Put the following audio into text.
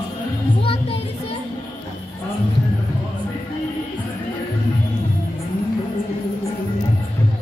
ಹೂ ಆಗ್ತಾ ಇರಿ ಸರ್.